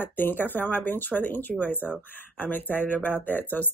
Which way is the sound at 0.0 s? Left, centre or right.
Left.